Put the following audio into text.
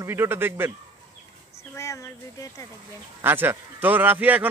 ভিডিওটা দেখবেন। সবাই আমার ভিডিওটা দেখবেন। আচ্ছা, তো রাফিয়া এখন।